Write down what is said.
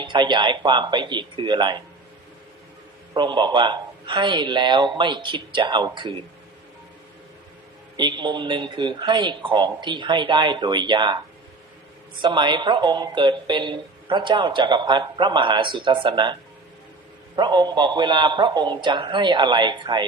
ขยายความไปอีกคืออะไร พระองค์บอกว่าให้แล้วไม่คิดจะเอาคืน อีกมุมหนึ่งคือให้ของที่ให้ได้โดยยาก สมัยพระองค์เกิดเป็นพระเจ้าจักรพรรดิพระมหาสุทัศนะ พระองค์บอกเวลาพระองค์จะให้อะไรใคร